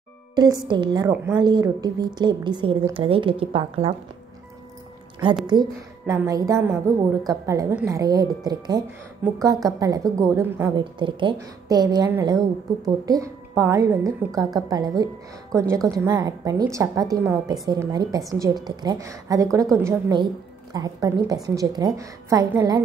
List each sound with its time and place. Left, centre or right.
0.7 s a woman's voice: centre
5.5 s a woman's voice: centre